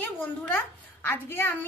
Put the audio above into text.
বন্ধুরা, আজকে আমি